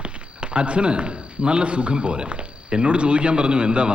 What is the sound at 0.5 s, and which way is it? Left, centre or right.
Speech, right.